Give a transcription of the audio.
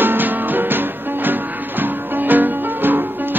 (no speech)